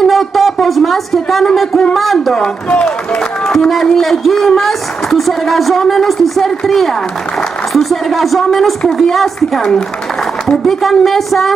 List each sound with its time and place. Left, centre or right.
0.0 s a sound: centre
2.0 s a man's voice: centre
2.3 s speech: centre